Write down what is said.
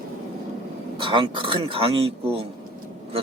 큰 강이 있고.